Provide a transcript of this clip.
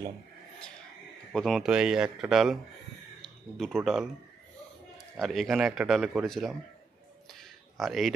প্রথমত এই একটা ডাল, দুটো ডাল, আর এখানে একটা ডালে করেছিলাম, আর এই।